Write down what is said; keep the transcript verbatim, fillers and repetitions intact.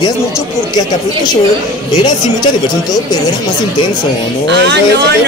Mucho porque Acapulco Shore era así mucha diversión todo, pero era más intenso, ¿no? Eso Ah, no, es.